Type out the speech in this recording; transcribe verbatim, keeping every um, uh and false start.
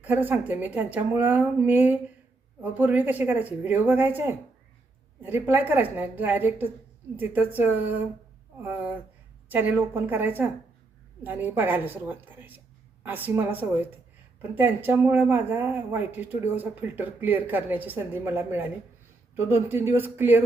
खरं सांगते मी, त्यांच्यामुळं मी पूर्वी कशी करायची, व्हिडिओ बघायचे, रिप्लाय करायचं नाही, डायरेक्ट तिथंच चॅनेल ओपन करायचं आणि बघायला सुरुवात करायचं, अशी मला सवय होती. पण त्यांच्यामुळं माझा वाय टी स्टुडिओचा फिल्टर क्लिअर करण्याची संधी मला मिळाली. तो दोन तीन दिवस क्लिअर.